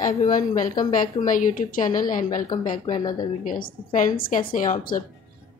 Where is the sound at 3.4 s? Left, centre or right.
Left.